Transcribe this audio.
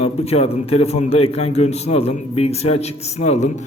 Bu kağıdın telefonda ekran görüntüsünü alın, bilgisayar çıktısını alın.